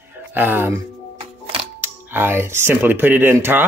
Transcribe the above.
I simply put it in top.